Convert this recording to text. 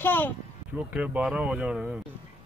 چوکھے 12 ہو جان۔